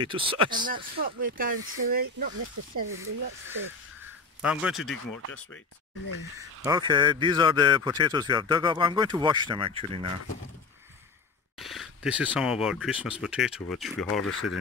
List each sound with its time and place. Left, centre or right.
0.0 s speech: centre
4.4 s speech: centre
6.6 s speech: centre
11.5 s speech: centre